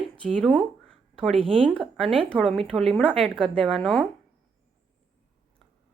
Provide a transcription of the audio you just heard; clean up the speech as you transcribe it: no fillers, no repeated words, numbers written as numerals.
જીરું, થોડી હિંગ અને થોડો મીઠો લીમડો એડ કરી દેવાનો.